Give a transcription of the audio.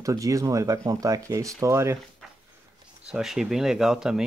Metodismo, ele vai contar aqui a história. Isso eu achei bem legal também.